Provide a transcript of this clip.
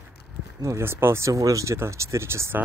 Ну, я спал всего лишь где-то 4 часа.